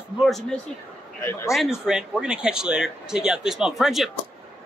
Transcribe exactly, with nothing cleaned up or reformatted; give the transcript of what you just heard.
Lords of Mystic, my brand new friend. We're gonna catch you later. Take you out this moment. Friendship.